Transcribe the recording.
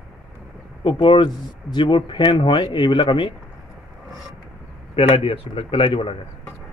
ওপৰৰ যিবোৰ ফেন হয়, এইবিলাক আমি পেলাই দি আছোঁ, এইবিলাক পেলাই দিব লাগে।